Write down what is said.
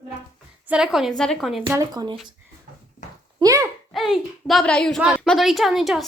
Zaraz koniec, zaraz koniec, zaraz koniec. Nie! Ej! Dobra, już. Ma doliczany czas.